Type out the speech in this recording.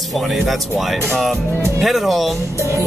Funny, that's why. Headed home.